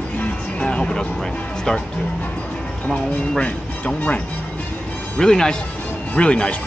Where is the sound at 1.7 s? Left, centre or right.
Centre.